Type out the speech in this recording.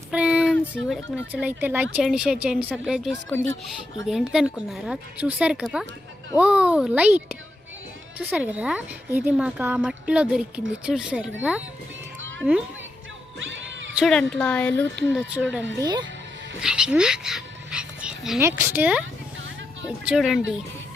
Friends, ఈ వీడియోకి నచ్చలైతే like చేయండి, షేర్ చేయండి, సబ్స్క్రైబ్ చేసుకోండి. ఇదేంటిది అనుకున్నారా? చూసారు కదా, ఓ లైట్ చూసారు కదా, ఇది మాకు ఆ మట్టిలో దొరికింది. చూసారు కదా, చూడండి అట్లా వెలుగుతుందో చూడండి. నెక్స్ట్ ఇది చూడండి.